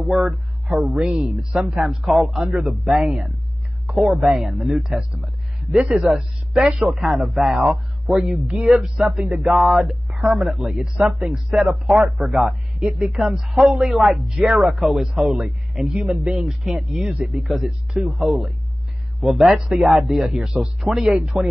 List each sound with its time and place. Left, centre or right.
0.1 s a man's voice: centre
9.6 s a man's voice: centre
11.0 s speech: right
11.2 s a man's voice: centre
15.1 s speech: right
15.4 s a man's voice: centre